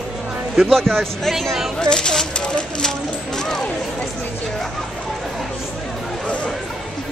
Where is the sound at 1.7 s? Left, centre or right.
Centre.